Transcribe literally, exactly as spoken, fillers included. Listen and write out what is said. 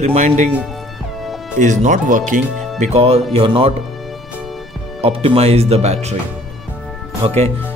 Reminding is not working because you're not optimized the battery. Okay.